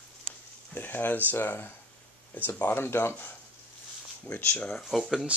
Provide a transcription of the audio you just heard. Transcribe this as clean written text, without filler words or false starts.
It has it's a bottom dump, which opens.